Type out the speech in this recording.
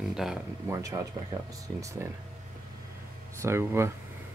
And won't charge back up since then. So.